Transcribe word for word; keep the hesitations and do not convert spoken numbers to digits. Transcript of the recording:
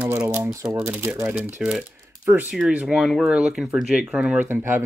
A little long, so we're going to get right into it. For Series one, we're looking for Jake Cronenworth and Pavin.